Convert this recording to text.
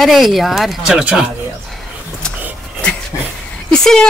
अरे यार चलो चलो। इसीलिए।